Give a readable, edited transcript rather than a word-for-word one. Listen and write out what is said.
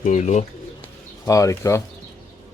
Boylu. Harika.